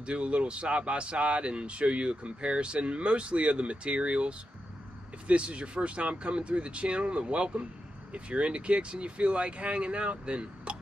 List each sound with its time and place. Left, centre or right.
0.0 s speech: right